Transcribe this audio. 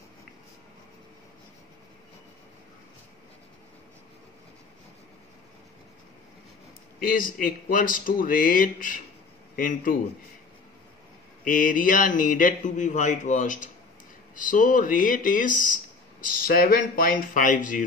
Is equals to rate into area needed to be whitewashed. So rate is 7.50.